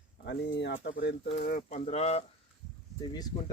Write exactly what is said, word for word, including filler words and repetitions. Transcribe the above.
आणि आतापर्यंत पंधरा ते वीस क्विंटल.